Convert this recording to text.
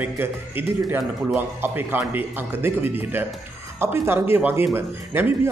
එක්ක ඉදිරියට යන්න පුළුවන් අපේ කාණ්ඩයේ අංක 2 විදිහට. අපේ තරගය වගේම නැමීබියා.